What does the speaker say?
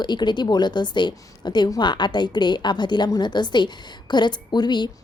इकडे ती बोलत असते. तेव्हा आता इकडे आभा तिला म्हणत असते, खरंच उर्वी.